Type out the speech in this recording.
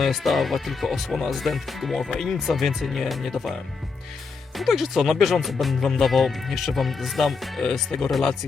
Stała tylko osłona z dętki gumowej i nic tam więcej nie dawałem. No także co, na bieżąco będę wam dawał, jeszcze wam zdam z tego relacji.